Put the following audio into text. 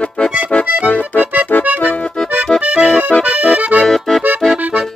(no speech)